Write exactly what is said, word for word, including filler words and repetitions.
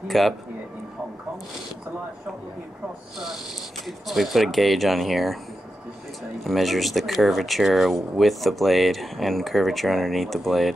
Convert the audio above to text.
Cup. So we put a gauge on here. It measures the curvature with the blade and curvature underneath the blade.